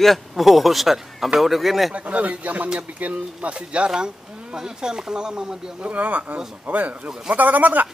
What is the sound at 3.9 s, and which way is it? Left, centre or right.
Speech, right.